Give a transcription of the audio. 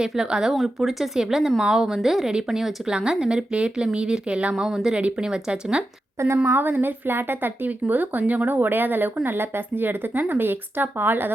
ஷேப்பில், அதாவது உங்களுக்கு பிடிச்ச ஷேப்பில் இந்த மாவை வந்து ரெடி பண்ணி வச்சுக்கலாங்க. இந்த மாதிரி பிளேட்டில் மீதி இருக்க எல்லா மாவும் வந்து ரெடி பண்ணி வச்சாச்சுங்க. இப்போ இந்த மாவை இந்த மாதிரி ஃப்ளாட்டாக தட்டி வைக்கும்போது கொஞ்சம் கூட உடையாத அளவுக்கு நல்லா பிசைஞ்சு எடுத்துக்கங்க. நம்ம எக்ஸ்ட்ரா பால், அதாவது